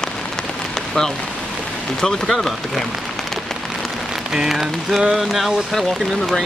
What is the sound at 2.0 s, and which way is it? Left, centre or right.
Speech, centre.